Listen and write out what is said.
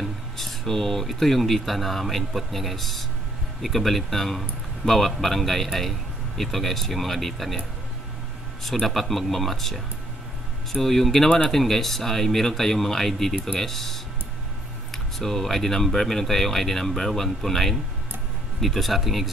So ito yung data na ma-input niya guys. Equivalent ng bawat barangay ay ito guys, yung mga data niya. So dapat magmamatch siya. So yung ginawa natin guys ay meron tayong mga ID dito guys. So ID number, meron tayong ID number 1 to 9 dito sa ating.